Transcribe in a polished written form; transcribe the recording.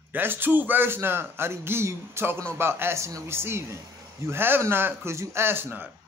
That's two verses now I didn't give you talking about asking and receiving. You have not because you ask not.